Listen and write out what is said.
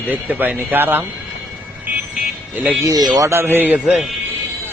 দেখতে পাইনি। কার আম? এটা কি অর্ডার হয়ে গেছে?